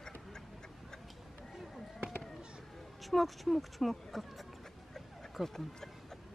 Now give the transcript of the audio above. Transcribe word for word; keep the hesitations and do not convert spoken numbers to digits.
Чмок, чмок, чмок. Как, как он?